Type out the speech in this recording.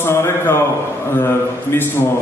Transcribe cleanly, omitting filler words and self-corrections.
Sam vam rekao, mi smo